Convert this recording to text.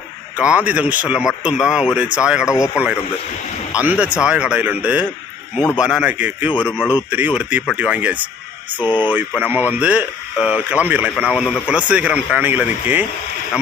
காந்தி ஜங்ஷனில் மட்டும்தான் ஒரு சாய கடை ஓப்பனில் இருந்து. அந்த சாய கடையிலேருந்து 3 பனானா கேக்கு, ஒரு மெழுகுத்திரி, ஒரு தீப்பெட்டி வாங்கியாச்சு. ஸோ இப்போ நம்ம வந்து கிளம்பிடலாம். இப்போ நான் வந்து அந்த குலசேகரம் டேர்னிங்கில் நிற்கி. நம்ம